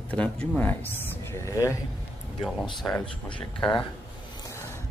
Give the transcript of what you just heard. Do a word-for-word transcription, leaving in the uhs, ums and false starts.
Trampo demais. G R, violão Silent com G K.